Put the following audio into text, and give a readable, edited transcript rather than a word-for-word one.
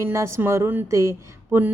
स्मरून ते. पुन्हा.